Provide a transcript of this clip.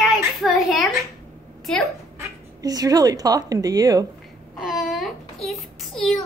For him, too. He's really talking to you. Oh, he's cute.